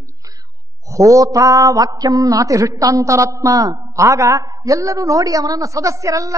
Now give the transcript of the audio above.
ಹೋತಾ ವಾಕ್ಯಂ ನಾತಿಹೃಷ್ಟಾಂತರಾತ್ಮ. ಆಗ ಎಲ್ಲರೂ ನೋಡಿ ಅವನನ್ನು ಸದಸ್ಯರೆಲ್ಲ.